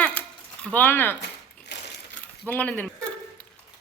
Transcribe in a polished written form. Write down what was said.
బాగున్నా. బొంగని తిను.